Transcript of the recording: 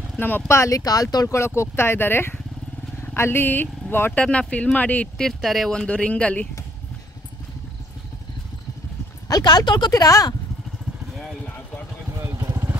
ನಮ್ಮಪ್ಪ ಅಲ್ಲಿ ಕಾಲು ತೊಳ್ಕೊಳಕ್ ಹೋಗ್ತಾ ಇದ್ದಾರೆ. ಅಲ್ಲಿ ವಾಟರ್ನ ಫಿಲ್ ಮಾಡಿ ಇಟ್ಟಿರ್ತಾರೆ ಒಂದು ರಿಂಗಲ್ಲಿ. ಅಲ್ಲಿ ಕಾಲು ತೊಳ್ಕೊತೀರಾ?